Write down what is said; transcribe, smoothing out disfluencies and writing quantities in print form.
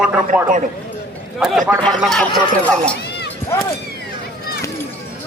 కోండ్రుపాడు, మద్దిపాడు మండలం, గుంటూరు జిల్లా.